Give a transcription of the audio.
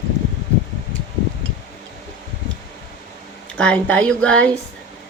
Kain tayo, guys.